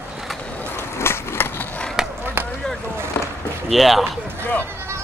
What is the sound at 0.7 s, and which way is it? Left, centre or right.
Skateboard, left.